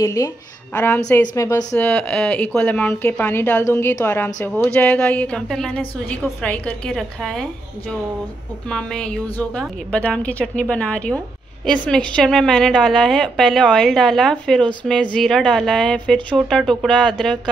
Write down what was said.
के लिए आराम से इसमें बस इक्वल अमाउंट के पानी डाल दूंगी तो आराम से हो जाएगा ये। यहाँ पे मैंने सूजी को फ्राई करके रखा है जो उपमा में यूज़ होगा। बादाम की चटनी बना रही हूँ। इस मिक्सचर में मैंने डाला है, पहले ऑयल डाला, फिर उसमें ज़ीरा डाला है, फिर छोटा टुकड़ा अदरक।